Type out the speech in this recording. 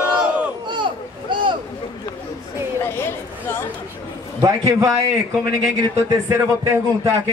Vai que vai, como ninguém gritou terceiro, eu vou perguntar. Quem